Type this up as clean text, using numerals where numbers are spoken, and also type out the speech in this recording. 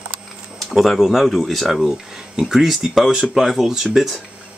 What I will now do is I will increase the power supply voltage a bit.